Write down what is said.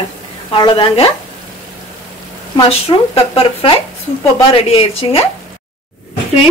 அவ்வளோதாங்க, mushroom pepper fry சூப்பராக ready ஆயிடுச்சுங்க.